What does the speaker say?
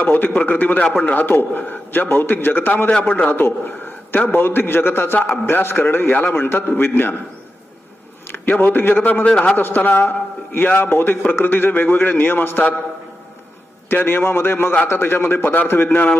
भौतिक प्रकृतीमध्ये आपण राहतो, ज्या भौतिक जगतामध्ये आपण राहतो, त्या भौतिक जगताचा अभ्यास करणे याला म्हणतात विज्ञान. या भौतिक जगतामध्ये राहत असताना या भौतिक प्रकृतीचे वेगवेगळे नियम असतात. त्या नियमामध्ये मग आता त्याच्यामध्ये पदार्थ विज्ञान.